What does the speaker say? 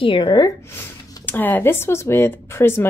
Here, this was with Prisma.